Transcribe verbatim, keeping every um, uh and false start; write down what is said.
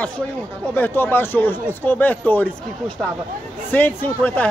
Baixou e o cobertor baixou. Os, os cobertores que custavam cento e cinquenta.